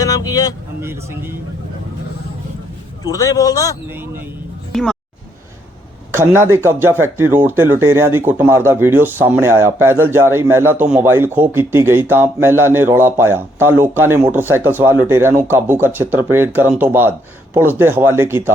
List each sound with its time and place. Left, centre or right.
0.0 s speech: centre
0.8 s speech: centre
3.0 s speech: centre
3.8 s speech: centre
4.7 s music: centre
6.1 s speech: centre